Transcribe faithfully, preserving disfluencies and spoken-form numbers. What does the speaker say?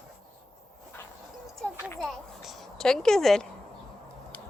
Çok güzel. Çok güzel.